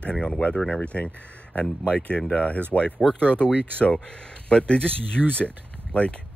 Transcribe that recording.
Depending on weather and everything. And Mike and his wife work throughout the week. So, but they just use it. Like,